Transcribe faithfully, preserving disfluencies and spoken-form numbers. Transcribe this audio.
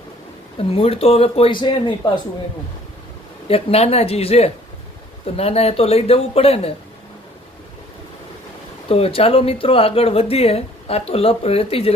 અને મૂળ તો હવે કોઈ છે નહીં પાછું એનું, એક નાનાજી છે, તો નાનાએ તો લઈ દેવું પડે ને. તો ચાલો મિત્રો આગળ વધીએ, આ તો લપ રહેતી જ.